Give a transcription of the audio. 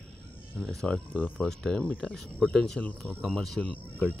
When I saw it for the first time, it has potential for commercial cultivation.